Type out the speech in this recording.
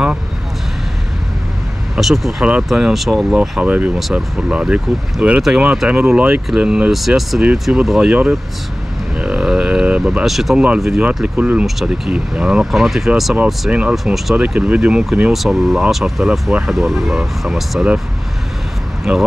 اشوفكم في حلقات تانية ان شاء الله، وحبايبي ومساء الفل عليكم. ويا ريت يا جماعة تعملوا like، لأن سياسة اليوتيوب اتغيرت، ما بقاش يطلع الفيديوهات لكل المشتركين. يعني أنا قناتي فيها 97,000 مشترك، الفيديو ممكن يوصل 10,000 واحد ولا 5,000.